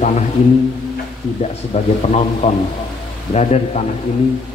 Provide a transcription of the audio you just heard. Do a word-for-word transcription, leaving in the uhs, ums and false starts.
Tanah ini tidak sebagai penonton, berada di tanah ini.